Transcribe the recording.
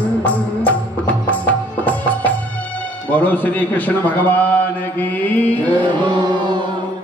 बोलो श्री कृष्ण भगवान की जय हो।